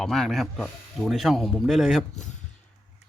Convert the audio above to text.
มากนะครับ ก็ดูในช่องของผมได้เลยครับ